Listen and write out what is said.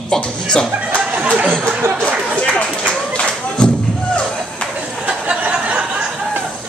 Fucker. Sorry.